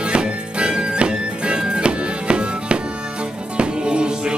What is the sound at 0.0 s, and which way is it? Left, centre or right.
Music, right.